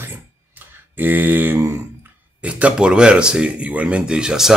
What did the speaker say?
Está por verse, igualmente ya sabe.